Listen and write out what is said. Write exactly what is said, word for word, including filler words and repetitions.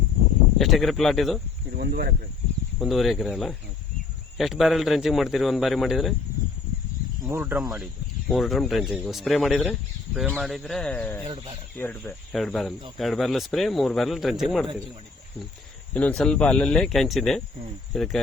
ಎಷ್ಟು ಎಕರೆ ಪ್ಲಾಟ್ ಇದು? ಇದು ಒಂದೂವರೆ ಎಕರೆ. ಒಂದೂವರೆ ಎಕರೆ ಅಲ್ಲ? ಎಷ್ಟು ಬ್ಯಾರೆಲ್ ಡ್ರೆಂಚಿಂಗ್ ಮಾಡ್ತೀರಿ ಒಂದು ಬಾರಿ ಮಾಡಿದರೆ? ಮೂರು ಡ್ರಮ್ ಮಾಡಿದ್ವಿ. ಮೂರು drum drenching. Spray ಮಾಡಿದರೆ? ಸ್ಪ್ರೇ ಮಾಡಿದ್ರೆ ಎರಡು ಎರಡು ಬೇ ಎರಡು ಬ್ಯಾರಲ್, ಎರಡು ಬ್ಯಾರಲ್ ಸ್ಪ್ರೇ, ಮೂರು ಬ್ಯಾರಲ್ ಡ್ರೆಂಚಿಂಗ್ ಮಾಡ್ತೀರಿ. ಹ್ಮ್. ಇನ್ನೊಂದು ಸ್ವಲ್ಪ ಅಲ್ಲಲ್ಲೇ ಕ್ಯಾಂಚಿದೆ. ಇದಕ್ಕೆ.